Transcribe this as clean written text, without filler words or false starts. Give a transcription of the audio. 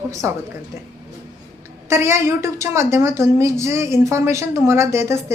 खूप स्वागत करते. तर या यूट्यूबच्या माध्यमातून मी जे इन्फॉर्मेशन तुम्हाला देत असते.